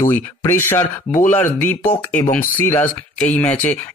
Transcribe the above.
দুই pressure bowler Dipak এবং সিরাজ এই ম্যাচে।